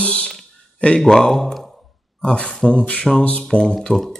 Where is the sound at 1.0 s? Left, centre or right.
Centre.